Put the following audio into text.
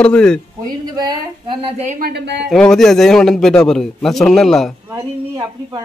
வருது. போயிருங்க பே, நான் செய்ய மாட்டேன் பே. இவன் பத்தியா செய்ய மாட்டேன்னு போயிட்டா பாரு. நான் சொன்னேன்ல. அப்படி.